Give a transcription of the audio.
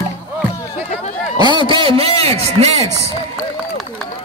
Okay, next, next.